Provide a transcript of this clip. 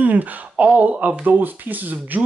All of those pieces of jewelry.